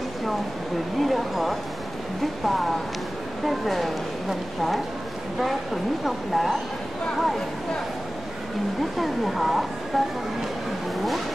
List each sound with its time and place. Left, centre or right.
0.9 s a woman's voice: centre
6.0 s a woman's voice: centre
8.9 s a woman's voice: centre